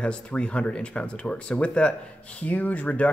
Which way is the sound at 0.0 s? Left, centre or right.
Left.